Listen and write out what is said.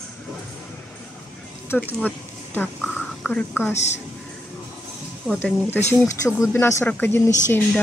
Тут вот так, каркас. Вот они. То есть у них что, глубина 41,7, да?